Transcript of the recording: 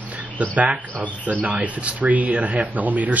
The back of the knife, it's 3.5 millimeters.